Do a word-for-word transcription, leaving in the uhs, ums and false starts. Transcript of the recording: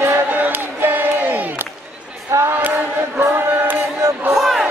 Every day, out in the corner in the.